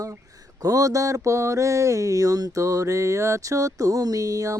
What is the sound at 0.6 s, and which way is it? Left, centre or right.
Mantra, right.